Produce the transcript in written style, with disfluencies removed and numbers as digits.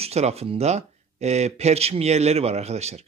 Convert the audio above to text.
Üst tarafında perçin yerleri var arkadaşlar.